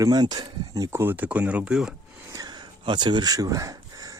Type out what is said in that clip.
Експеримент ніколи такого не робив, а це вирішив.